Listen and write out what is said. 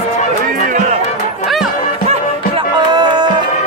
Oui, voilà.